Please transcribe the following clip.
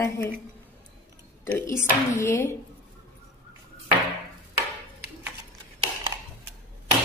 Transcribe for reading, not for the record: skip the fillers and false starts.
है, तो इसलिए।